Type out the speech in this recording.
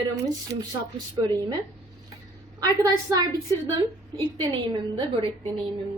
Yaramış, yumuşatmış böreğimi. Arkadaşlar bitirdim. İlk deneyimimde, börek deneyimimde.